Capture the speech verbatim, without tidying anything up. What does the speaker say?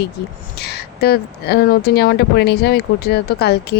কি। তো নতুন জামাটা পরে নিয়েছিলাম। এই কুর্তিটা তো কালকে।